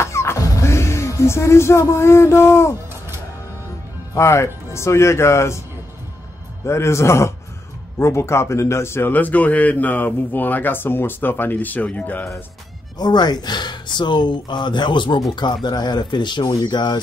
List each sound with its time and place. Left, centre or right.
0.0 s music: left
4.1 s speech: left
6.6 s a man's voice: left; by 12.3 s centre
12.9 s speech: left
15.3 s speech: left